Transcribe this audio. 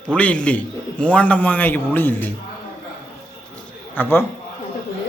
പുളിയില്ലേ? മൂവാണ്ടൻ മാങ്ങയ്ക്ക് പുളിയില്ലേ? അപ്പം?